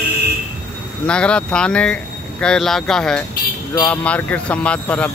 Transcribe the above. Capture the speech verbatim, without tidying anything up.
नगरा थाने का इलाका है जो आप मार्केट संवाद पर अब।